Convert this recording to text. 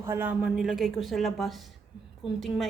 Halaman nilagay ko sa labas. Kunting.